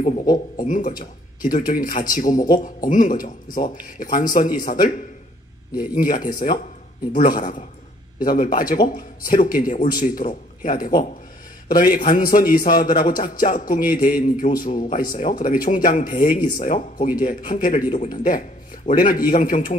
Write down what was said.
뭐고 없는 거죠. 기독적인 가치고 뭐고 없는 거죠. 그래서 관선 이사들 이제 임기가 됐어요. 물러가라고. 이 사람들 빠지고 새롭게 이제 올 수 있도록 해야 되고, 그 다음에 관선 이사들하고 짝짝꿍이 된 교수가 있어요. 그 다음에 총장 대행이 있어요. 거기 이제 한 패를 이루고 있는데, 원래는 이강평